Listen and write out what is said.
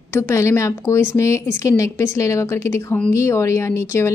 तो पहले मैं आपको इसमें इसके नेक पे सिलाई लगा करके दिखाऊंगी और यहाँ नीचे वाले।